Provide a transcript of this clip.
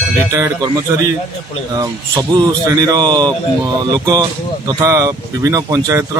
Retired କର୍ମଚାରୀ, ସବୁ ଶ୍ରେଣୀର ଲୋକ ତଥା ବିଭିନ୍ନ ପଞ୍ଚାୟତର।